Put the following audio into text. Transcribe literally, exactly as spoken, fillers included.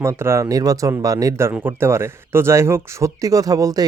তাপমাত্রা নির্বাচন বা নির্ধারণ করতে পারে। তো যাই হোক, সত্যি কথা বলতে।